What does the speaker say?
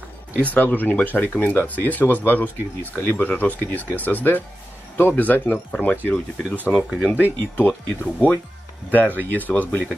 И сразу же небольшая рекомендация. Если у вас два жестких диска, либо же жесткий диск SSD, то обязательно форматируйте перед установкой винды и тот, и другой. Даже если у вас были